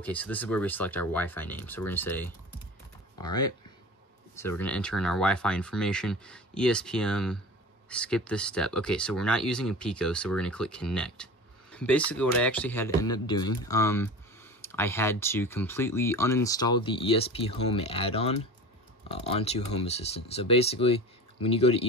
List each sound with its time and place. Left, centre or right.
0.0 s speech: centre